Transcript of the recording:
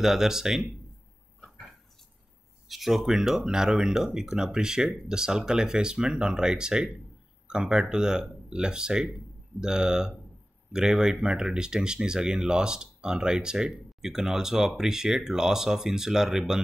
The other sign, stroke window, narrow window, you can appreciate the sulcal effacement on right side compared to the left side. The gray white matter distinction is again lost on right side. You can also appreciate loss of insular ribbon.